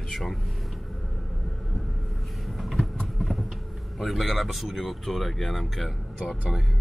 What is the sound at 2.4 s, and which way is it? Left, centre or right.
Vehicle, centre.